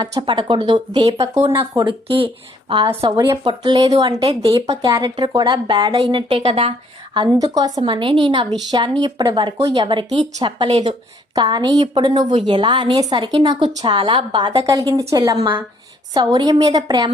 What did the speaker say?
పడకూడదు. దీపకు నా కొడుక్కి ఆ శౌర్య పుట్టలేదు అంటే దీప క్యారెక్టర్ కూడా బ్యాడ్ అయినట్టే కదా. అందుకోసమనే నేను ఆ విషయాన్ని ఇప్పటి వరకు ఎవరికీ చెప్పలేదు. కానీ ఇప్పుడు నువ్వు ఎలా అనేసరికి నాకు చాలా బాధ కలిగింది చెల్లమ్మ. శౌర్య మీద ప్రేమ.